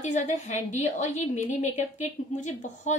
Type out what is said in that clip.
ही ज़्यादा हैंडी है और ये mini makeup kit मुझे बहुत